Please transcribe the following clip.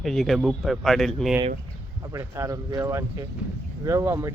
હજી કઈ બુપ્પાઈ પાડેલ નહીં આવ્યા. આપણે સારો વ્યવહાર છે, વ્યવહાર.